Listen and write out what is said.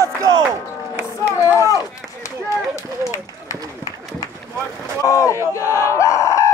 Let's go! Oh.